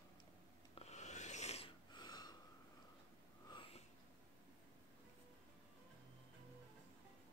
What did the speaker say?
(no speech)